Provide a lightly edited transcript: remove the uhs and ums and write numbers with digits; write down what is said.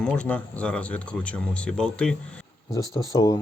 Можна. Зараз відкручуємо всі болти. Застосовуємо.